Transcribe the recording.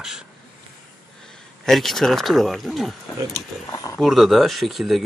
Her iki tarafta da var değil mi? Her iki taraf. Burada da şekilde.